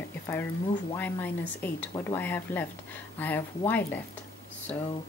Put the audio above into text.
If I remove y minus 8, what do I have left? I have y left. So